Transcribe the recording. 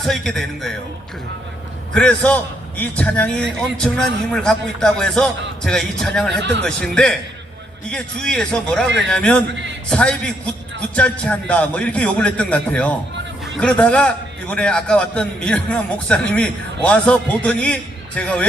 서 있게 되는 거예요. 그래서 이 찬양이 엄청난 힘을 갖고 있다고 해서 제가 이 찬양을 했던 것인데, 이게 주위에서 뭐라 그러냐면 사이비 굿잔치 한다 뭐 이렇게 욕을 했던 것 같아요. 그러다가 이번에 아까 왔던 민영환 목사님이 와서 보더니 제가 왜